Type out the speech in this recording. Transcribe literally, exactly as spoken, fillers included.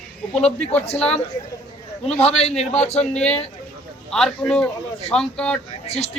উপলব্ধি করছিলাম, কোনোভাবেই নির্বাচন নিয়ে আর কোনো সংকট সৃষ্টি।